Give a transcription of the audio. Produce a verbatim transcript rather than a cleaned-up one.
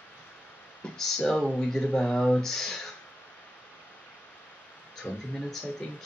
So we did about twenty minutes, I think.